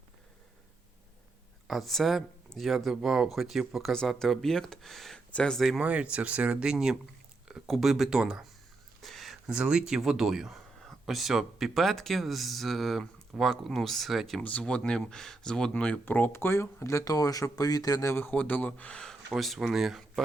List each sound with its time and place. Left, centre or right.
1.6 s speech: centre
5.8 s speech: centre
9.0 s a sound: centre
9.5 s speech: centre
14.6 s speech: centre
15.7 s speech: centre; by 18.1 s left
18.1 s speech: left
19.3 s speech: centre